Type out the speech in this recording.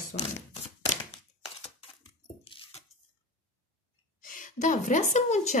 Da, vrea să muncească.